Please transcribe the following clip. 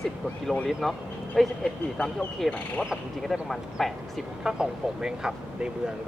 10 กว่ากิโลลิตรเนาะเอ้ย11ดีตามที่เขาเคลมอะผมว่าขับจริงๆก็ได้ประมาณ8 10 ถ้าของผมเองขับในเมือง